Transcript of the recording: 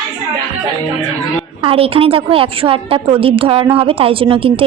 আর এখানে দেখো 108টা প্রদীপ ধরানো হবে, তাই জন্য কিন্তু।